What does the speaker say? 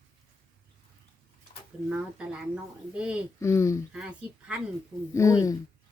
เพิ่นเมาตลาดน้อยเด้ อืม 50,000พุ่น อื โอ้ย ม